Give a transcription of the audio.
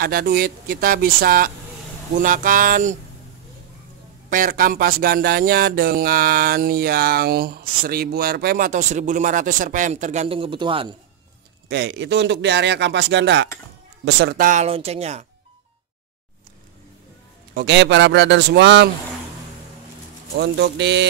Ada duit, kita bisa gunakan per kampas gandanya dengan yang 1000 rpm atau 1500 rpm tergantung kebutuhan. Oke, itu untuk di area kampas ganda beserta loncengnya. Oke, para brother semua, untuk di